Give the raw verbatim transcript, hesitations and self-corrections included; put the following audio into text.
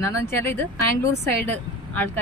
എന്താണെന്ന് വെച്ചാൽ ഇത് ബാംഗ്ലൂർ സൈഡ് ആൾക്കാർ.